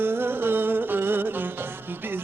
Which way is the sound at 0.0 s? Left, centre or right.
Right.